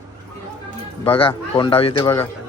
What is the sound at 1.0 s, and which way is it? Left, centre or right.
A man's voice, centre.